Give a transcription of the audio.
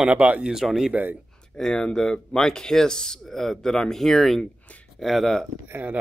I bought used on eBay, and the mic hiss that I'm hearing at